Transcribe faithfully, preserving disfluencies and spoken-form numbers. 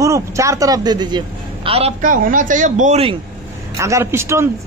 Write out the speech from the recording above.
Group चार तरफ दे दीजिए। और आपका होना चाहिए बोरिंग। अगर पिस्टन।